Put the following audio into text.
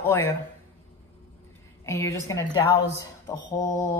Oil. And you're just gonna douse the whole